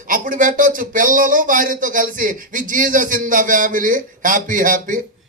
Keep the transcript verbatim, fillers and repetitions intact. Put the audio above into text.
అప్పుడు పెట్టవచ్చు పిల్లలు భార్యతో కలిసి with Jesus in the family happy happy.